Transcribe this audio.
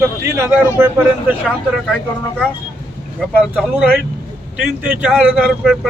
3,000 रुपयेपर्यंत शांत राहा, काही करू नका, व्यापार चालू राहील. 3 ते 4 हजार रुपये.